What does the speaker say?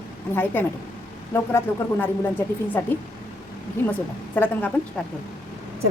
आणि हा एक टॅमॅटो. लवकरात लवकर होणारी मुलांच्या टिफिनसाठी ही मसूर डाळ. चला तर मग आपण स्टार्ट करू. चला.